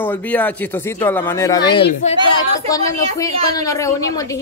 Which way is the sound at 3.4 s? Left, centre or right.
Centre.